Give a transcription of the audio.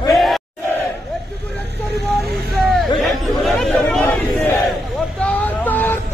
ഏറ്റുകുരച്ചൊരു police.